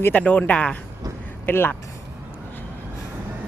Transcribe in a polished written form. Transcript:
มีแต่โดนด่า เป็นหลัก